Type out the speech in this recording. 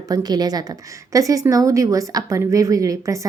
अर्पण केल्या जातात. तसेच 9 दिवस आपण वेगवेगळे प्रसाद.